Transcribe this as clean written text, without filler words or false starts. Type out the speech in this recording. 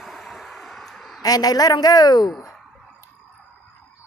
And they let them go.